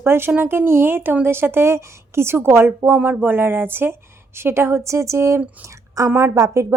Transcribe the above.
গোপাল সোনাকে নিয়ে তোমাদের সাথে কিছু গল্প আমার বলার আছে। সেটা হচ্ছে যে আমার বাপের।